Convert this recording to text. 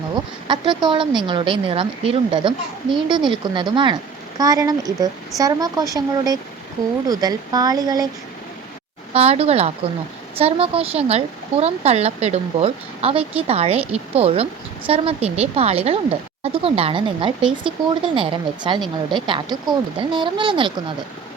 അത്രത്തോളം നിങ്ങളുടെ നിറം ഇരുണ്ടതും നീണ്ടുനിൽക്കുന്നതുമാണ്. കാരണം ഇത് ചർമ്മകോശങ്ങളുടെ കൂടുതൽ പാളികളെ പാടുകളാക്കുന്നു. ചർമ്മകോശങ്ങൾ പുറംതള്ളപ്പെടുമ്പോൾ അവയ്ക്ക് താഴെ ഇപ്പോഴും ചർമ്മത്തിന്റെ പാളികളുണ്ട്. അതുകൊണ്ടാണ് നിങ്ങൾ പേസ്റ്റ് കൂടുതൽ നേരം വെച്ചാൽ നിങ്ങളുടെ ടാറ്റൂ കൂടുതൽ നേരം നിലനിൽക്കുന്നത്.